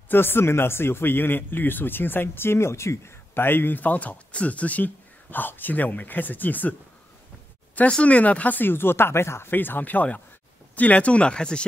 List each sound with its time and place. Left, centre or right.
0.1 s speech: left
7.9 s speech: left